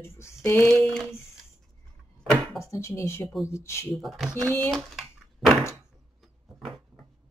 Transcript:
De vocês. Bastante energia positiva aqui.